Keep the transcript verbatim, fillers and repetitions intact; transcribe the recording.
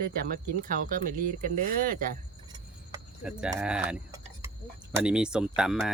ด้อจ้ะมากินเขาวก็ไม่รีกันเด้อจ้ะ อาจารย์ วันนี้มีส้มตำมา